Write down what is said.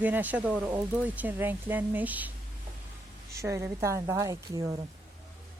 Güneşe doğru olduğu için renklenmiş. Şöyle bir tane daha ekliyorum.